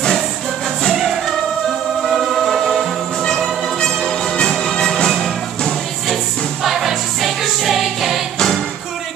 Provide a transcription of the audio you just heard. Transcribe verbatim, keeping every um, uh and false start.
What is this? By righteous anger shaken. Could it